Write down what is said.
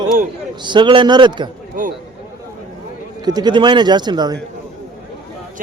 सगळे नर आहेत का? हो. किती किती महिन्याचे असतील दादा?